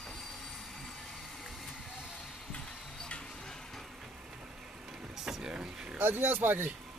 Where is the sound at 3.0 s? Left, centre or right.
Centre.